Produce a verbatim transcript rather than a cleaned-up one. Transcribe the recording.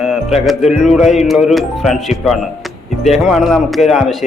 പ്രകൃതിയിലൂടെയുള്ളൊരു ഫ്രണ്ട്ഷിപ്പാണ്. ഇദ്ദേഹമാണ് നമുക്ക് രാമശ്ശേരി.